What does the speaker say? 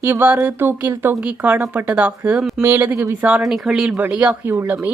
இவ்வாறு தூக்கில் தொங்கி காணப்பட்டதாக மேலதிக விசாரணைகளில் வெளியாகியுள்ளமை.